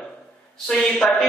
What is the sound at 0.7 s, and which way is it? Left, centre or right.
Speech, centre.